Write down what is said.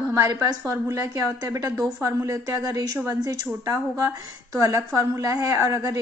हमारे पास फॉर्मूला क्या होता है बेटा, दो फॉर्मूले होते हैं। अगर रेशो 1 से छोटा होगा तो अलग फार्मूला है, और अगर